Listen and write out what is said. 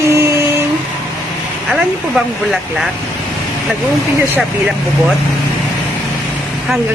Alam niyo po ba ang bulaklak? Nag-uumpisa siya bilang bubot hanggang